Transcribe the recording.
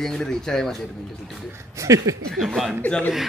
എങ്കിലും റീച്ച് ആയാൽ മതിയായിരുന്നു എന്റെ കുട്ടിക്ക്. നമ്മൾ അഞ്ചാള്.